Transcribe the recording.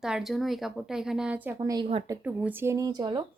তার জন্য এই কাপড়টা এখানে আছে। এখন এই ঘরটা একটু গুছিয়ে নিয়ে চলো।